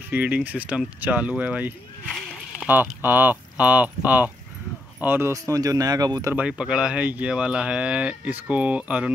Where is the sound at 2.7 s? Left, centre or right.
Right.